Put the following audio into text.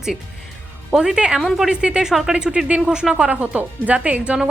উচিত। অতীতে এমন পরিস্থিতিতে সরকারি ছুটির দিন ঘোষণা করা হতো, যাতে জনগণ।